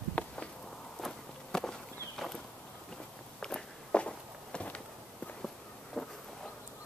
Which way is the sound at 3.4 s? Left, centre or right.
Centre.